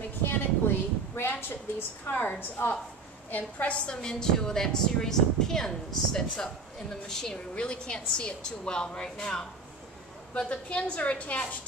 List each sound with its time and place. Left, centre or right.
0.2 s a sound: left
2.0 s a woman's voice: left
3.7 s a woman's voice: centre